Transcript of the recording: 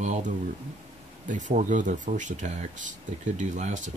Well, they forego their first attacks. They could do last